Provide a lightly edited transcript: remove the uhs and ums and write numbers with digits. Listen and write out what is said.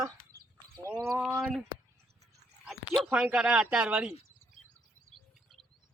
Phone આ કયો phone કરે અત્યાર વળી?